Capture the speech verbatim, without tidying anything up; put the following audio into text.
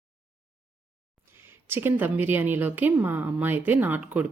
Chicken dum బిర్యానీలోకి మా అమ్మ అయితే నాటుకోడి.